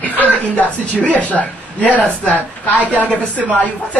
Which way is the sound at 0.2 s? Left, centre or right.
Left.